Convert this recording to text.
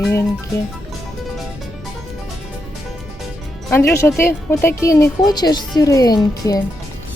Сіренькі. Андрюша, ти отакі не хочеш сіренькі?